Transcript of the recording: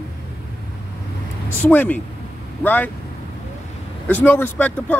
Swimming, right? There's no respect to